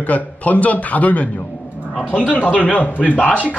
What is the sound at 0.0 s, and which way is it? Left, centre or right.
Speech, left.